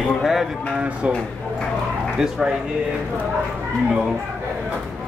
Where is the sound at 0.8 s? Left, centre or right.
Centre.